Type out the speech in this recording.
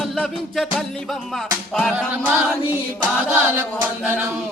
పల్లవించ తల్లివమ్మ పార్వతమ్మ నీ పాదాలకు వందనం.